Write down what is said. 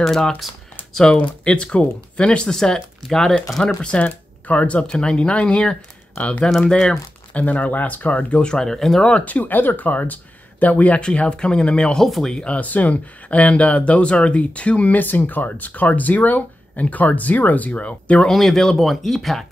Paradox. So it's cool. Finish the set, got it, 100%. Cards up to 99 here. Venom there, and then our last card, Ghost Rider. And there are two other cards that we actually have coming in the mail, hopefully soon. And those are the two missing cards, card 0 and card 00. They were only available on ePack.